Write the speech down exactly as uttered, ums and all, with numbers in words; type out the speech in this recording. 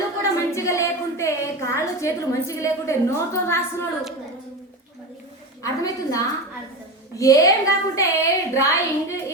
కూడా మంచిగా లేకుంటే, కాళ్ళు చేతులు మంచిగా లేకుంటే నోరుతో రాస్తున్నాడు. అర్థమవుతుందా? ఏం కాకుంటే డ్రాయింగ్.